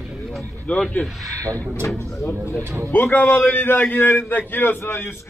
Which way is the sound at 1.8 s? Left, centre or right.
Left.